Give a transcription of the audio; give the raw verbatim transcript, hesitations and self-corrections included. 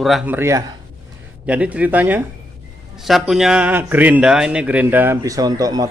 Murah meriah. Jadi ceritanya saya punya gerinda, ini gerinda bisa untuk motor.